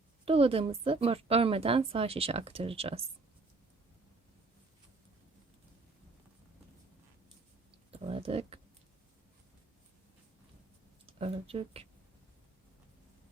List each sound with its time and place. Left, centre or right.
0.3 s a woman's voice: centre
7.9 s a sound: centre
11.0 s speech: centre